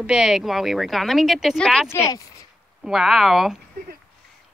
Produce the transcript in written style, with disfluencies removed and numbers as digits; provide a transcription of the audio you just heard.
Big while we were gone. Let me get this basket. Look at this. Wow.